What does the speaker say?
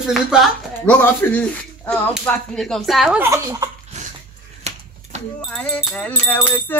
Finit pas, on va finir. Oh, on peut pas finir comme ça, allons-y.